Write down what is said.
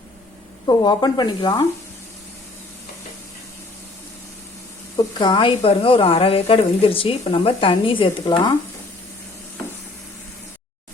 இப்போ ஓப்பன் பண்ணிக்கலாம். இப்போ காய் பாருங்கள், ஒரு அரை வேக்காடு வெந்துருச்சு. இப்போ நம்ம தண்ணி சேர்த்துக்கலாம்.